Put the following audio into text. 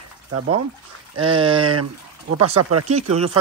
Tá bom? Vou passar por aqui, que eu vou